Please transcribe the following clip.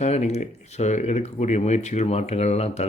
நீங்கள் எடுக்கக்கூடிய முயற்சிகள் மாற்றங்கள்லாம்.